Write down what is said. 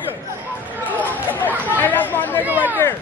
Hey, that's my nigga right there.